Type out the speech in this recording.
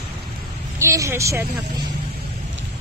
ये है शायद यहाँ पे।